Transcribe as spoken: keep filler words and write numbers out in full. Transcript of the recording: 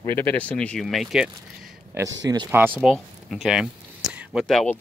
Rid of it as soon as you make it, as soon as possible. Okay. What that will